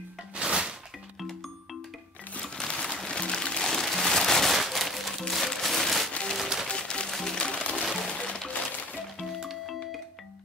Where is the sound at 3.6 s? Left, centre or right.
Centre.